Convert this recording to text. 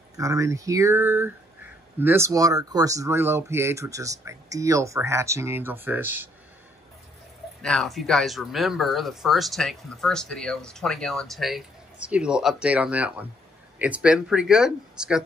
Got them in here. And this water, of course, is really low pH, which is ideal for hatching angelfish. Now, if you guys remember, the first tank from the first video was a 20-gallon tank. Let's give you a little update on that one. It's been pretty good. It's got